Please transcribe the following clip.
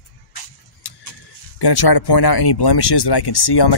Going to try to point out any blemishes that I can see on the